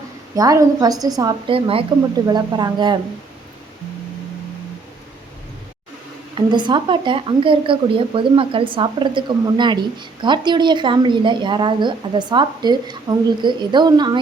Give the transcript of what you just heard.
யார் வந்து ஃபஸ்ட்டு சாப்பிட்டு மயக்கம் போட்டு விழப்போகிறாங்க? அந்த சாப்பாட்டை அங்கே இருக்கக்கூடிய பொதுமக்கள் சாப்பிட்றதுக்கு முன்னாடி கார்த்தியுடைய ஃபேமிலியில் யாராவது அதை சாப்பிட்டு அவங்களுக்கு ஏதோ ஒன்று.